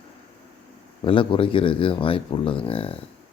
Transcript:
விலை குறைக்கிறதுக்கு வாய்ப்பு உள்ளதுங்க.